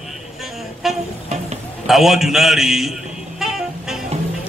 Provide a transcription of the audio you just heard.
Awọ́dù náà rèé.